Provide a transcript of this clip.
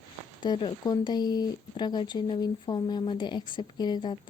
तर कोणत्याही प्रकारचे नवीन फॉर्म यामध्ये ॲक्सेप्ट केले जात.